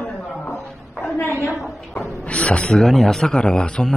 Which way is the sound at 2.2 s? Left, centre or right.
Left.